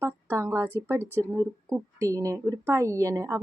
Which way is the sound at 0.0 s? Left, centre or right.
Right.